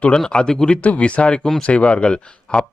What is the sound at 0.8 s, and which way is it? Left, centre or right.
Speech, left.